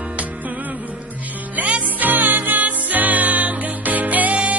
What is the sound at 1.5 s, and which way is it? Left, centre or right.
Music, right.